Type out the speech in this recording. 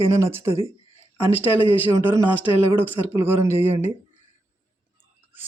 నచ్చుతుంది. అన్ని స్టైల్లో చేసే ఉంటారు, నా స్టైల్లో కూడా ఒకసారి పులిహోరను చేయండి.